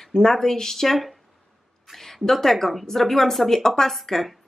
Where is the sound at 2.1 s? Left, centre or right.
Centre.